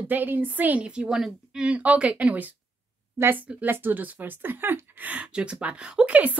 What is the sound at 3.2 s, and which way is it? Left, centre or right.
A woman's voice, right.